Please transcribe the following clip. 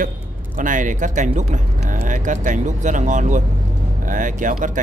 Con này để cắt cành đúc này. Đấy, cắt cành đúc rất là ngon luôn. Đấy, kéo cắt cành.